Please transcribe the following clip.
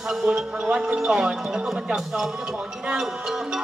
ทำบุญทางวัดกันก่อน แล้วก็มาจับจองเจ้าของที่นั่ง